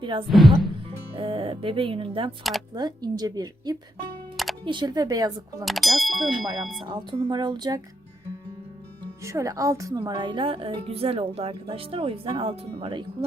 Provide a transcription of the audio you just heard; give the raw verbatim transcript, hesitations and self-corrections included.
Biraz daha e, bebe yününden farklı ince bir ip. Yeşil ve beyazı kullanacağız. Tığ numaramsa altı numara olacak. Şöyle altı numarayla e, güzel oldu arkadaşlar. O yüzden altı numarayı kullanacağım.